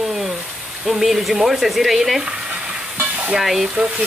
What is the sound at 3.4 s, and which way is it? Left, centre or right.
Speech, centre.